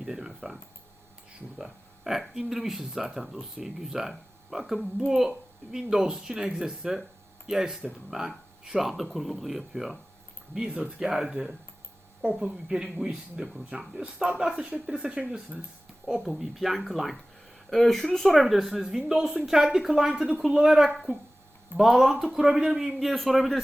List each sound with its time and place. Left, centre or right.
0.0 s a sound: centre
0.3 s a man's voice: centre
11.0 s speech: centre
16.2 s a man's voice: centre